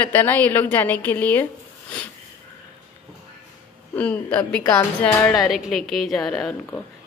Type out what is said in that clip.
रहता है ना ये लोग जाने के लिए। अभी काम से आया, डायरेक्ट लेके ही जा रहा है उनको।